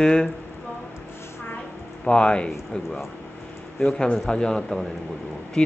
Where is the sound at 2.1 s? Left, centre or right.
Centre.